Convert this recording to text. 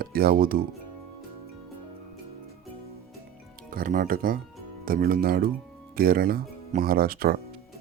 ಯಾವುದು? ಕರ್ನಾಟಕ, ತಮಿಳುನಾಡು, ಕೇರಳ, ಮಹಾರಾಷ್ಟ್ರ.